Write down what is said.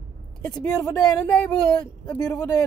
It's a beautiful day in the neighborhood. A beautiful day.